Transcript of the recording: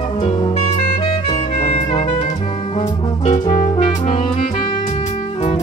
(no speech)